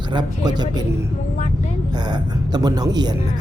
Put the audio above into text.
ครับก็จะเป็น มงวัดได้นี่ ตำบลหนองเอียนนะ